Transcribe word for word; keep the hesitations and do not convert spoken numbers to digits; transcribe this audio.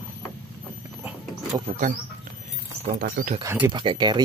Oh bukan, kontaknya udah ganti pakai carry.